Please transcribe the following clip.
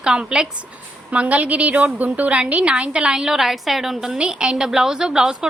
Complex, Mangalagiri road, Guntur అండి. 9th లైన్లో right side ఉంటుంది. అండ్ బ్లౌజ్ కూడా.